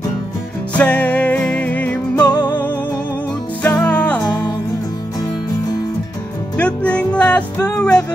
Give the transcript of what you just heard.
Same old song. Nothing lasts forever.